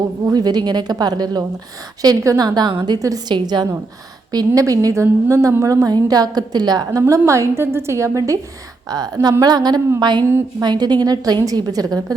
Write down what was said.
ഓ ഇവരിങ്ങനെയൊക്കെ പറഞ്ഞല്ലോ എന്ന്. പക്ഷേ എനിക്കൊന്നും അത് ആദ്യത്തെ ഒരു സ്റ്റേജാന്ന് തോന്നുന്നു. പിന്നെ പിന്നെ ഇതൊന്നും നമ്മൾ മൈൻഡാക്കത്തില്ല. നമ്മൾ മൈൻഡ് എന്ത് ചെയ്യാൻ വേണ്ടി നമ്മളങ്ങനെ മൈൻഡിനെ ഇങ്ങനെ ട്രെയിൻ ചെയ്യിപ്പിച്ചെടുക്കണം. ഇപ്പം.